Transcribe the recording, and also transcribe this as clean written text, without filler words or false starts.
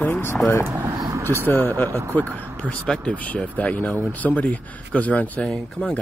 Things, but just a quick perspective shift that, you know, when somebody goes around saying, come on